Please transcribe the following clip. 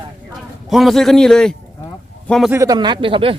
พอมาซื้อก็นี่เลย พอมาซื้อก็ตำหนักเลยครับเด้อ